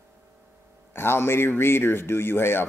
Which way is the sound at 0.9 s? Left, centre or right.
Left.